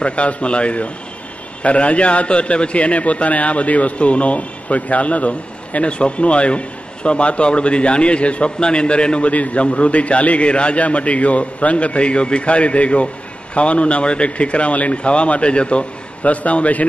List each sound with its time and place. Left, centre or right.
0.0 s a man's voice: left